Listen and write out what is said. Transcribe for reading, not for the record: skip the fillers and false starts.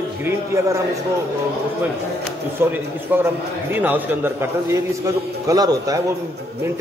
Green tea अगर हम इसको उसमें सॉरी इसको अगर हम ग्रीन हाउस के अंदर करते हैं तो ये इसका जो कलर होता है वो।